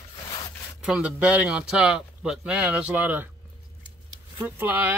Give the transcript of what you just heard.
from the bedding on top. But man, there's a lot of fruit fly.